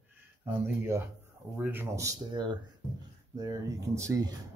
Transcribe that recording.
On the original stair there, you can see.